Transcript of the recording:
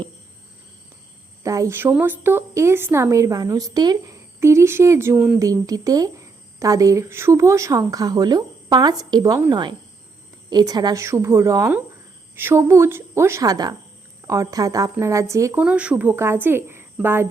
তাই সমস্ত এস নামের মানুষদের 30শে জুন দিনটিতে তাদের শুভ সংখ্যা হল 5 এবং 9। এছাড়া শুভ রং সবুজ ও সাদা। অর্থাৎ আপনারা যে কোনো শুভ কাজে বা